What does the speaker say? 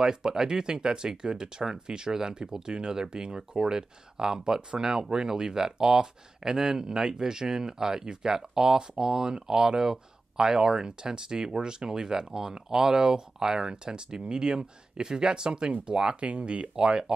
But I do think that's a good deterrent feature. Then people do know they're being recorded. But for now, we're going to leave that off. And then night vision, you've got off, on, auto, IR intensity. We're just going to leave that on auto, IR intensity medium. If you've got something blocking the